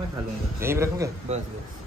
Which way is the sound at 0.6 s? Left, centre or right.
Centre.